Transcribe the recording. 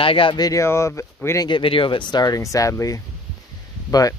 I got video of, we didn't get video of it starting, sadly, but